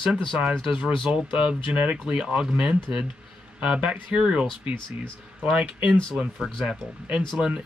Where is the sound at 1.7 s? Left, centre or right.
Right.